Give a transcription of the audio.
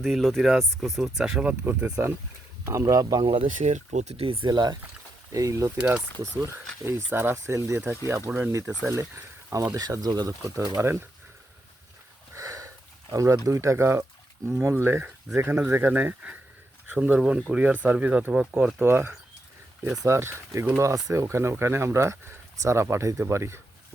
যদি লতিরাজ কচু চাষাবাদ করতে চান, আমরা বাংলাদেশের প্রতিটি জেলায় এই লতিরাজ কচুর এই চারা সেল দিয়ে থাকি। আপনারা নিতে চাইলে আমাদের সাথে যোগাযোগ করতে পারেন। আমরা 2 টাকা মূল্যে যেখানে যেখানে সুন্দরবন কুরিয়ার সার্ভিস অথবা করতোয়া, এসআর এগুলো আছে, ওখানে ওখানে আমরা চারা পাঠাইতে পারি।